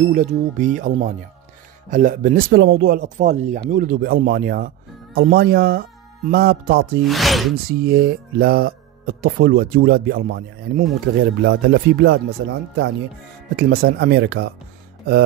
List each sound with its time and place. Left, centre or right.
0.1 s speech: right
7.1 s speech: centre
7.8 s speech: right